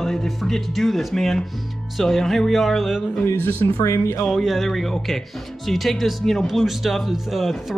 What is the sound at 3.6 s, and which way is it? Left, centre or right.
Speech, left.